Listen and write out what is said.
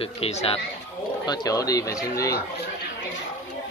Cực kỳ sạch, có chỗ đi vệ sinh riêng.